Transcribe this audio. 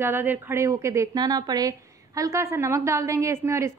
ज़्यादा देर खड़े होकर देखना ना पड़े। हल्का सा नमक डाल देंगे इसमें और इसको।